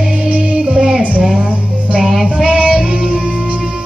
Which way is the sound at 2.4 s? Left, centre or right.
Right.